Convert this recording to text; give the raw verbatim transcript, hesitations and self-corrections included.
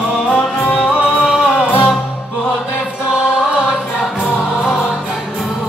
Πότε φτώχεια, πότε πλούτο.